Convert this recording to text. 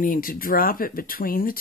Need to drop it between the